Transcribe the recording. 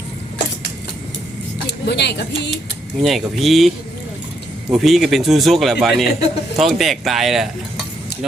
บ่ใหญ่กับพี่ บ่ใหญ่กับพี่ บ่พี่ก็เป็นซูซุกแหละบาดนี้ ท้องแตกตายแหละพี่น้